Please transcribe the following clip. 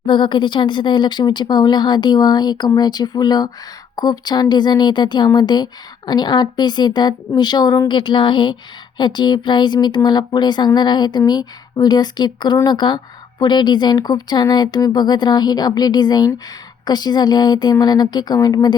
बघा किती छान दिसत आहे लक्ष्मीची पावलं, हा दिवा, हे कमळाची फुलं, खूप छान डिझाईन येतात ह्यामध्ये आणि 8 पीस येतात. मीशोवरून घेतला आहे. ह्याची प्राईज मी तुम्हाला पुढे सांगणार आहे, तुम्ही व्हिडिओ स्किप करू नका. पुढे डिझाईन खूप छान आहे, तुम्ही बघत राहा. ही आपली डिझाईन कशी झाली आहे ते मला नक्की कमेंटमध्ये.